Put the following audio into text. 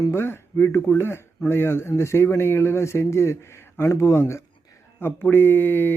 வீட்டுக்குள்ளே நுழையாது. இந்த செய்வினைகளெல்லாம் செஞ்சு அனுப்புவாங்க. அப்படி.